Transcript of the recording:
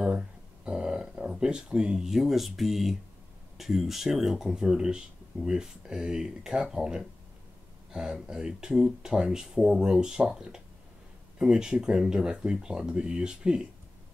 Are basically USB to serial converters with a cap on it and a 2x4 row socket in which you can directly plug the ESP.